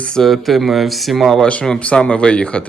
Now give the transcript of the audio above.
З тими всіма вашими псами виїхати.